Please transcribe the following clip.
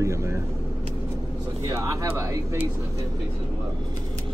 In there. So yeah, I have an 8-piece and a 10-piece as well.